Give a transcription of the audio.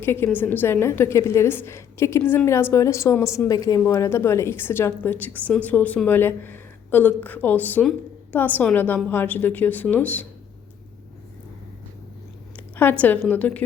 Kekimizin üzerine dökebiliriz. Kekimizin biraz böyle soğumasını bekleyin bu arada. Böyle ilk sıcaklığı çıksın, soğusun, böyle ılık olsun. Daha sonradan bu harcı döküyorsunuz. Her tarafını döküp.